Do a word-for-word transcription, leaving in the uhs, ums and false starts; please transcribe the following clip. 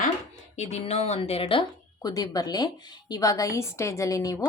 ಇದಿನ್ನೂ ಒಂದೆರಡು ಕುದಿ ಬರಲಿ. ಇವಾಗ ಈ ಸ್ಟೇಜಲ್ಲಿ ನೀವು.